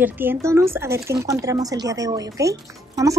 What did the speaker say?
Divirtiéndonos a ver qué encontramos el día de hoy, ¿ok? Vamos a